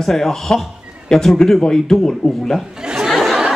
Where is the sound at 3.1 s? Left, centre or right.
Centre.